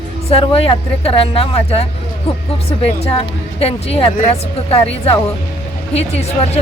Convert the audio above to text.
सर्व यात्रेकरांना माझ्या खूप खूप शुभेच्छा. त्यांची यात्रा सुखकारी जावं हीच ईश्वर.